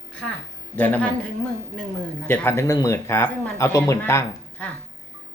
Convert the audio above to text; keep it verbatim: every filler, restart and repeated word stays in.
ค่ะ เดือนละหมื่น พันถึงหมื่นหนึ่งหมื่น เจ็ดพันถึงหนึ่งหมื่นครับ ซึ่งมัน เอาตัวหมื่นตั้ง ค่ะ